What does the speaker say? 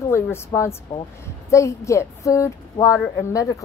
Responsible. They get food, water, and medical.